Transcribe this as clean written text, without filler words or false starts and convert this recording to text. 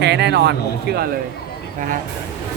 พ้แน่นอนผมเชื่อเลยนะฮะ